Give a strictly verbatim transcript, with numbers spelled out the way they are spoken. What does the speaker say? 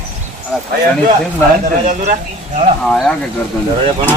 અરે ઘરધણી છે કે નહીં છે? હા, આયા કે ગરદણી?